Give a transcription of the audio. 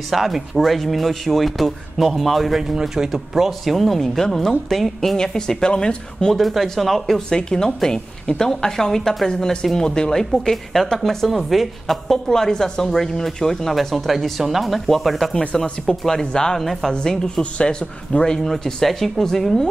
Sabem, o Redmi Note 8 normal e o Redmi Note 8 Pro, se eu não me engano, não tem NFC. Pelo menos o modelo tradicional eu sei que não tem. Então a Xiaomi está apresentando esse modelo aí porque ela está começando a ver a popularização do Redmi Note 8 na versão tradicional, né? O aparelho está começando a se popularizar, né? Fazendo o sucesso do Redmi Note 7. Inclusive